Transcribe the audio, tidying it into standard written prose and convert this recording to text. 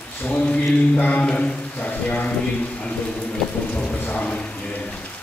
Soangen feeling dahme sasi ahneki ansou me kompoakepah me mehla?